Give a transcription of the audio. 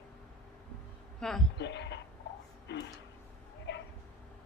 ค่ะ